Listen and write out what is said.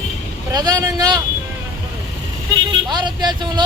ప్రధానంగా భారతదేశంలో.